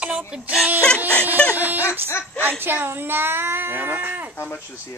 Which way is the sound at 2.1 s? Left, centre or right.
Left.